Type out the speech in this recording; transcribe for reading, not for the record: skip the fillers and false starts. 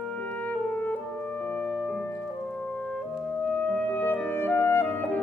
(no speech)